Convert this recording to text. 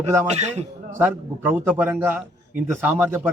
చెప్పుదామంటే sir, ప్రభుత్వ పరంగా ఇంత సామర్థ్య.